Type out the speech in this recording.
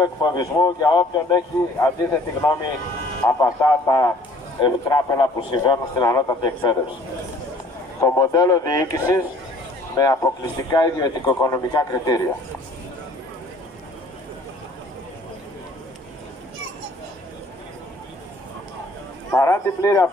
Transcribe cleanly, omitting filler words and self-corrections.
Εκφοβισμού για όποιον έχει αντίθετη γνώμη από αυτά τα ευτράπελα που συμβαίνουν στην ανώτατη εκπαίδευση. Το μοντέλο διοίκησης με αποκλειστικά ιδιωτικο-οικονομικά κριτήρια. Παρά την πλήρη